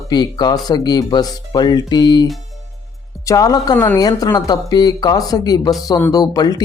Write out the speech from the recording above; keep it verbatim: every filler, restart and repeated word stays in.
ತಪ್ಪಿ ಖಾಸಗಿ ಬಸ್ ಪಲ್ಟಿ. ಚಾಲಕನ ನಿಯಂತ್ರಣ ತಪ್ಪಿ ಖಾಸಗಿ ಬಸ್ಸೊಂದು ಪಲ್ಟಿ.